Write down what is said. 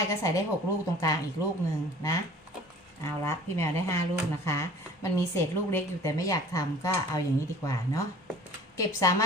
ก็ใส่ได้6ลูกตรงกลางอีกลูกหนึ่งนะ เอาละพี่แมวได้5ลูกนะคะ มันมีเศษลูกเล็กอยู่แต่ไม่อยากทำก็เอาอย่างนี้ดีกว่าเนาะ เก็บสามารถ